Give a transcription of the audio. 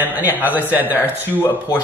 And yeah, as I said, there are two Porsche